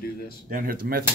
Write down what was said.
Do this. Down here at the Method.